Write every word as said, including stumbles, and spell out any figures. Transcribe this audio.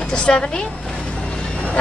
To seventy.